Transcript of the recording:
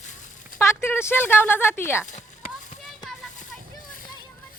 पाक तिकडे शेलगावला जाती या.